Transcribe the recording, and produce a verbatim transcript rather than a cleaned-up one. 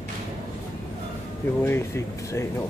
Yo voy a decir, no.